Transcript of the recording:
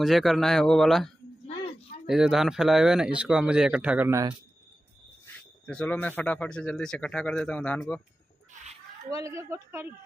मुझे करना है वो वाला, ये जो धान फैलाए हुए हैं ना, इसको मुझे इकट्ठा करना है। तो चलो मैं फटाफट से जल्दी से इकट्ठा कर देता हूँ धान को।